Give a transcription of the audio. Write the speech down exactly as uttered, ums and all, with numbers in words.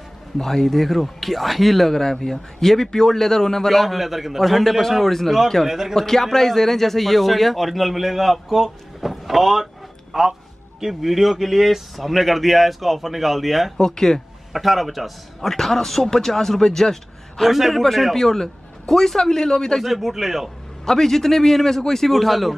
भाई देख रहे हो क्या ही लग रहा है भैया, ये भी प्योर लेदर होने वाला है प्योर लेदर के अंदर जो और hundred percent मिलेगा, ओरिजिनल। क्या प्योर लेदर के अंदर और क्या प्राइस दे रहे हैं? मिलेगा, हंड्रेड जैसे ये हो गया परसेंट ओरिजिनल मिलेगा आपको। और आपकी वीडियो के लिए हमने कर दिया है, इसका ऑफर निकाल दिया है ओके अठारह पचास। अठारह सौ पचास रुपये just, hundred कोई सा बूट ले जाओ, percent pure. कोई सा भी ले लो, अभी तक कोई सा बूट ले जाओ, अभी जितने भी इनमें से कोई सी भी उठा लो। कोई सा बूट।